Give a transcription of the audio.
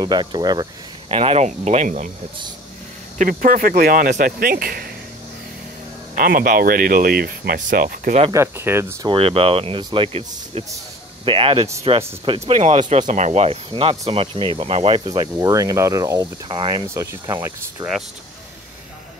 Move back to wherever. And I don't blame them. It's, to be perfectly honest, I think I'm about ready to leave myself because I've got kids to worry about, and it's like it's the added stress is putting a lot of stress on my wife. Not so much me, but my wife is like worrying about it all the time, so she's kind of like stressed.